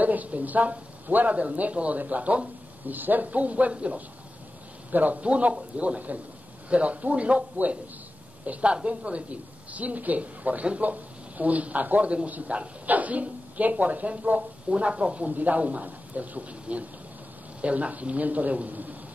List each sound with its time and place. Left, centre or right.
0.0 s speech: right